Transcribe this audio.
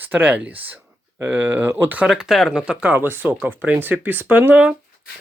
Стреліс. От характерна така висока, в принципі, спина.